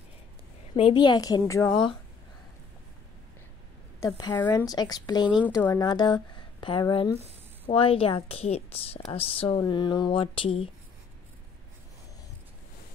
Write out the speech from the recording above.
Maybe I can draw the parents explaining to another parent why their kids are so naughty.